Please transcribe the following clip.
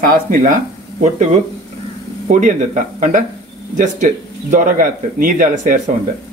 ಸಾಸ್ಮಿಲ ಒಟ್ಟುಗು ಪೊಡಿ ಅಂದತ್ತ ಪಂಡ ಜಸ್ಟ್ ದೊರಗಾತ್ ನೀರ್ ಜಾಲ ಸೇರ್ಸ ಒಂದ.